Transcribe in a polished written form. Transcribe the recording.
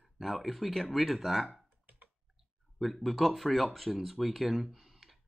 Now if we get rid of that, we've got three options. We can